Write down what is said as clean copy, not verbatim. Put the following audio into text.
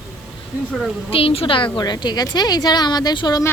300 টাকা করে, ঠিক আছে। এছাড়া আমাদের শোরুমে।